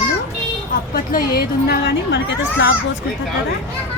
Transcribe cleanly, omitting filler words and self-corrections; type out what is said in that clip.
అప్పట్లో ఏది ఉన్నా కానీ మనకైతే స్లాబ్ పోసుకుంటారు కదా.